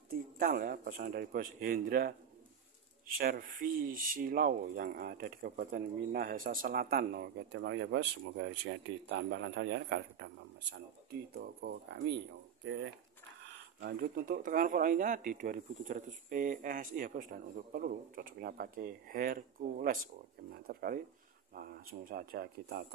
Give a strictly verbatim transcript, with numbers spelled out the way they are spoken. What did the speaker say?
Vertikal ya, pesanan dari Bos Hendra Servisilau yang ada di Kabupaten Minahasa Selatan. Oke, terima kasih ya bos, semoga rezekinya ditambah lancar ya kalau sudah memesan di toko kami. Oke, lanjut untuk tekanan full anginnya di dua ribu tujuh ratus P S I ya bos, dan untuk peluru cocoknya pakai Hercules. Oke, mantap sekali. Langsung saja kita